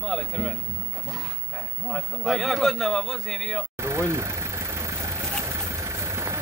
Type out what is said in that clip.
Male crvene. A ja godinama vozim i Dovoljno.